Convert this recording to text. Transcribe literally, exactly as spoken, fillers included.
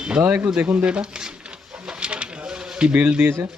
দাদা একটু দেখুন তো এটা কি বেল্ট দিয়েছে।